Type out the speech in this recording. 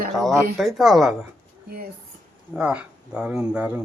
কালারটাই তো আলাদা। আহ, দারুণ দারুণ।